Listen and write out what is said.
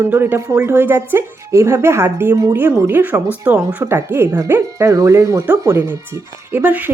সুন্দর এটা ফোল্ড হয়ে যাচ্ছে। এইভাবে হাত দিয়ে মুড়িয়ে মুড়িয়ে সমস্ত অংশটাকে এভাবে একটা রোলের মতো করে নিচ্ছি। এবার।